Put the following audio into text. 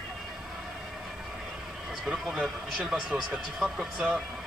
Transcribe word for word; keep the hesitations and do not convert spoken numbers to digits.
Parce que le problème, Michel Bastos, quand il frappe comme ça,